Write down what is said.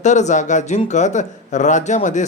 जागा जिंकत राज्यामध्ये.